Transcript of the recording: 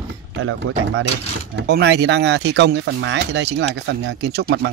Đây là khối cảnh 3D. Đấy. Hôm nay thì đang thi công cái phần mái, thì đây chính là cái phần kiến trúc mặt bằng.